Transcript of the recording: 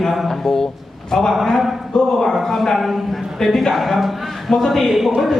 ครับ อันบู เบาหวานนะครับโรคเบาหวานความดันเต็มพิกัดครับหมดสติผมไม่ตื่น